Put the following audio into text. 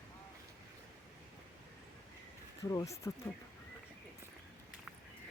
Просто топ.